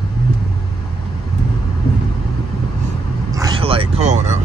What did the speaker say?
Like, come on now.